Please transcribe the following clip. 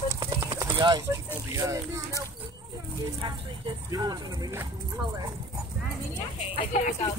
The eyes, people, the eyes. It's actually just color. I did it without.